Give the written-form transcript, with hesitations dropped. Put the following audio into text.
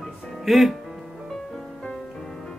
ですよ。え。